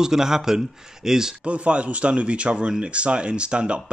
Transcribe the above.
What's going to happen is both fighters will stand with each other in an exciting stand-up